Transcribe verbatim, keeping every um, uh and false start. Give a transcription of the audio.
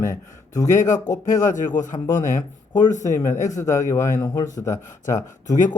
두 개가 곱해가지고 삼 번에 홀수이면 x 더하기 y는 홀수다. 자, 두 개.